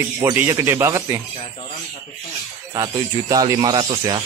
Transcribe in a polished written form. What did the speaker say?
Bodinya gede banget nih. Gacoran 1,5. 1.500.000 ya.